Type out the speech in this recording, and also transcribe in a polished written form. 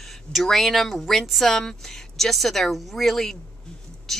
Drain them, rinse them, just so they're really